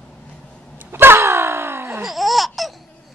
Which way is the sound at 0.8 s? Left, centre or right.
Right.